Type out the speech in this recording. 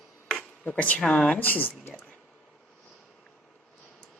तो का छान शिजली आता.